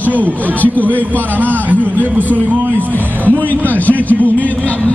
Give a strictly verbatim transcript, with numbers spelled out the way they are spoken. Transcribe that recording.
Show, Chico Rey, Paraná, Rio Negro, Solimões, muita gente bonita.